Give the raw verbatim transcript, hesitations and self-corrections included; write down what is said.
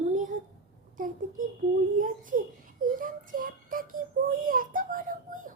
মনে হচ্ছে কি বই আছে, এরম চ্যাপ্টা কি বই, এত বড় বই।